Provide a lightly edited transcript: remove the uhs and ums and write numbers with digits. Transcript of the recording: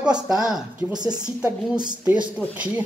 Gostar que você cita alguns textos aqui.